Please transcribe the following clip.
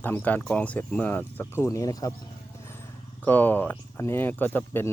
ทำการกรองเสร็จเมื่อสักครู่นี้นะครับ ก็อันนี้ก็จะเป็น